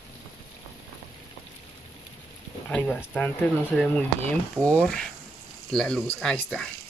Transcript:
Hay bastantes, no se ve muy bien por la luz. Ahí está.